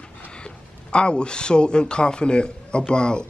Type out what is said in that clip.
I was so unconfident about